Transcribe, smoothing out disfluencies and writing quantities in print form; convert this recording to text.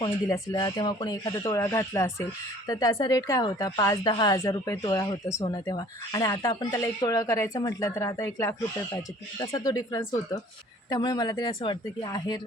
कोणी दिलं असेल तेव्हा कोणी एखादा तोळा घातला असेल तर त्याचा रेट काय होता, 5-10 हजार रुपये तोळा होतं सोनं तेव्हा. आणि आता आपण त्याला एक तोळा करायचं म्हटलं तर आता 1 लाख रुपये पाहिजे. तर तसा तो डिफरन्स होतो. त्यामुळे मला तरी असं वाटतं की आहेर.